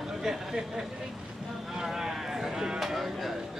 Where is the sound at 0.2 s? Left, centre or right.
Centre.